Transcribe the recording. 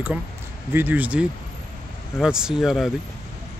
لكم فيديو جديد. هاد السيارة هادي.